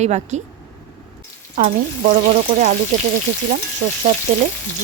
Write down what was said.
বাকি। আমি বড় বড় করে আলু কেটে রেখেছিলাম সর্ষার তেলে।